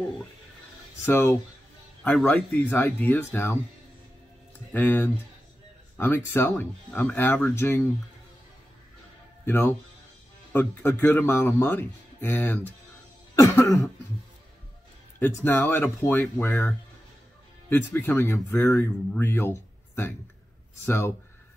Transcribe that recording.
Forward. So I write these ideas down and I'm excelling. I'm averaging, you know, a good amount of money. And it's now at a point where it's becoming a very real thing. So